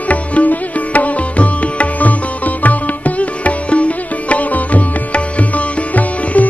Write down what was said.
(no speech)